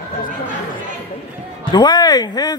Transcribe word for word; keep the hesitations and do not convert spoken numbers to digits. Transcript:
Dwayne, hands.